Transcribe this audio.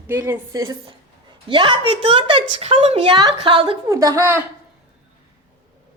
Gelin siz. Ya bir dur da çıkalım ya. Kaldık burada ha.